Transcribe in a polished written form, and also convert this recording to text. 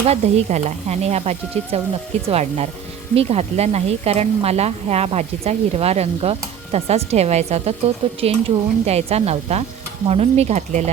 किंवा दही घाला, ह्याने ह्या भाजीची चव नक्कीच वाढणार. मी घातलं नाही कारण मला ह्या भाजीचा हिरवा रंग तसाच ठेवायचा होता, तो तो चेंज होऊन द्यायचा नव्हता, म्हणून मी घातलेला.